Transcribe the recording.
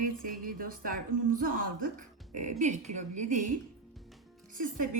Evet sevgili dostlar, unumuzu aldık. 1 kilo bile değil. Siz tabii